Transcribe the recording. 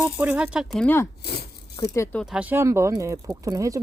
뿌리 활착 되면 그때 또 다시 한번 복토를 해주면.